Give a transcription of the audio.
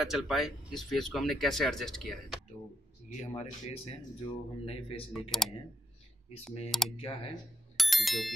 चल पाए इस फेस को हमने कैसे एडजस्ट किया है। तो ये हमारे फेस हैं जो हम नए फेस लेके आए हैं। इसमें क्या है जो कि।